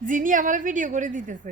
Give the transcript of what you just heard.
যিনি আমার ভিডিও করে দিতেছে।